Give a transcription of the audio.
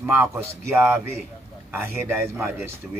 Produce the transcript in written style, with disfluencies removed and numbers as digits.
Marcus Garvey ahead of His Majesty.